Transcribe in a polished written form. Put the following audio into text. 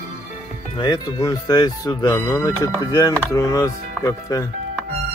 А эту будем ставить сюда. Но она что-то по диаметру у нас как-то.